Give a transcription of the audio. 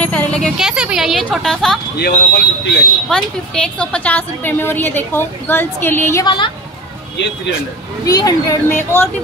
प्यारे लगे। कैसे भैया ये छोटा सा? ये वाला 150 का है। 150, 150 रुपए में। और ये देखो गर्ल्स के लिए ये वाला ये 300। 300 में। और भी।